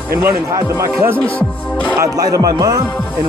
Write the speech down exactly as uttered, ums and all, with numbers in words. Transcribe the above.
and run and hide to my cousins. I'd lie to my mom and